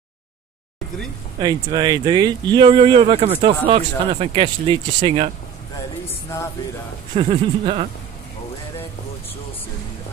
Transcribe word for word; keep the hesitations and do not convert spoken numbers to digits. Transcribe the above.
drie. één, twee, drie. Yo, yo, yo, welkom bij Tofvlogs. We gaan even een kerstliedje zingen. Feliz Navidad.